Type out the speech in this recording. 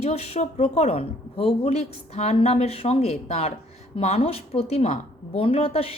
নিজস্ব প্রকরণ ভৌগোলিক স্থান নামের সঙ্গে তাঁর মানস প্রতিমা বনলতা।